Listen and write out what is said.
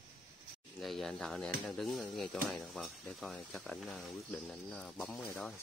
Đây giờ anh thợ này anh đang đứng ở ngay chỗ này nè các bạn, để coi chắc ảnh quyết định ảnh bấm ngay đó.